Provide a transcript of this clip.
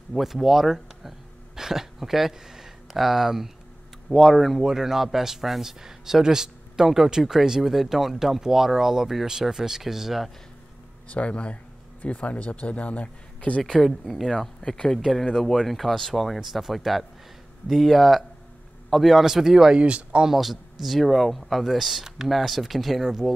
With water, okay? Water and wood are not best friends. So just don't go too crazy with it. Don't dump water all over your surface because, sorry, my viewfinder's upside down there. Because it could, you know, it could get into the wood and cause swelling and stuff like that. I'll be honest with you, I used almost zero of this massive container of wool.